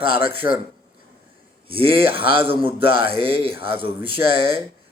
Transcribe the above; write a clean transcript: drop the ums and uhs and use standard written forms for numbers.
आरक्षण हा जो मुद्दा आहे, हा जो विषय आहे.